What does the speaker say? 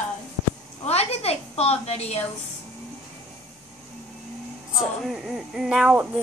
Well, I did like 4 videos. So now.